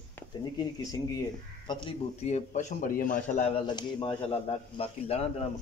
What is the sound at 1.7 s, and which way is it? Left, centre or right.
A man's voice, left.